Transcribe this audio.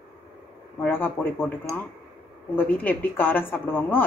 மிளகா பொடி போட்டுக்கலாம். உங்கள் வீட்டில் எப்படி காரம் சாப்பிடுவாங்களோ.